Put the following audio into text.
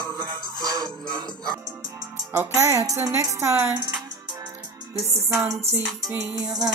Okay, until next time. This is Auntie Fever.